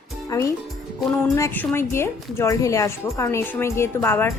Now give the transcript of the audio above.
আমি কোনো অন্য এক সময় গিয়ে জল ঢেলে আসবো, কারণ এই সময় গিয়ে তো বাবার।